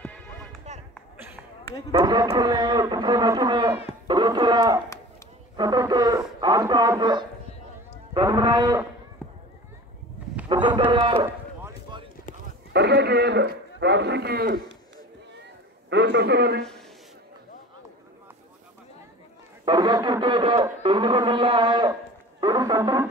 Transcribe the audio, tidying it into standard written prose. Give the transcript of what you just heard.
बढ़िया खेल रहे हैं पिछले मैचों में, बढ़िया खेला, 70 के आसपास रन बनाए। मुकुल तैयार, बढ़िया गेंद वापसी की। बढ़िया क्रिकेट देखने को मिल रहा है। दोनों संतुलित।